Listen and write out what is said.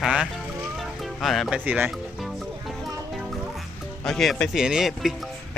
ฮะ เอาไหนไปสีอะไร โอเค ไปสีอันนี้